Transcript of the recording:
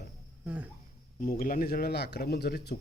मुघलांनी ज्यावेळेला आक्रमण जरी चुक.